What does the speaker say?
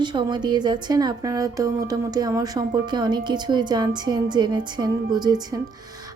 সময় দিয়ে যাচ্ছেন, আপনারা তো মোটামুটি আমার সম্পর্কে অনেক কিছুই জানছেন, জেনেছেন, বুঝেছেন।